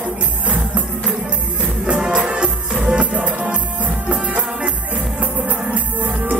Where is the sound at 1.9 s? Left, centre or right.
Centre.